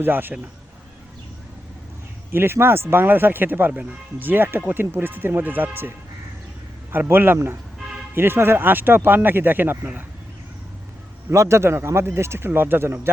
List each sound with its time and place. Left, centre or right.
0.0 s speech: right
2.3 s speech: right
6.9 s speech: right
11.3 s a man's voice: right